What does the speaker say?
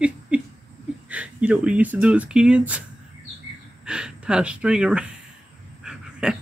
You know what we used to do as kids? Tie a string around.